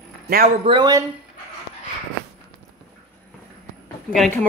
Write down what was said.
Now we're brewing. I'm gonna come